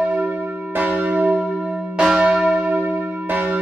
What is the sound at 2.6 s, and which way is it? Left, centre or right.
Church bell, right.